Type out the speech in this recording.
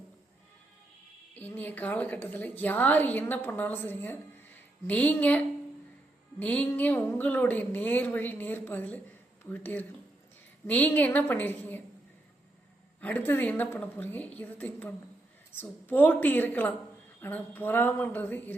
இன்றைய காலகட்டத்தில் யார் என்ன பண்ணாலும் சரிங்க, நீங்கள் உங்களுடைய நேர் வழி நேர்பாதையில் போயிட்டே இருக்கணும். நீங்கள் என்ன பண்ணியிருக்கீங்க, அடுத்தது என்ன பண்ண போகிறீங்க, இதை திங்க் பண்ணணும். ஸோ போட்டி இருக்கலாம், ஆனால் பொறாமன்றது.